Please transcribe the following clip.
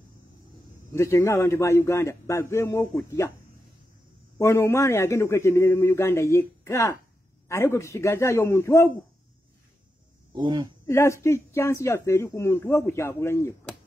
Nze kyenga abantu ba Uganda baveemu okutya. Ono omwana yagenda okuleeta emirembe mu Uganda yekka, ate gwe tusigazaayo omuntu ogwo omu. Last chance yaffe eri ku muntu ogwo Kyagulanyi yekka.